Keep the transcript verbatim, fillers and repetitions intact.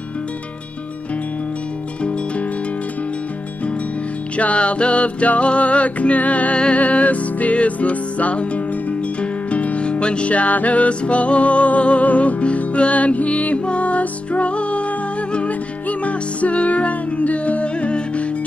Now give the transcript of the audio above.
Child of darkness fears the sun. When shadows fall, then he must run, he must surrender.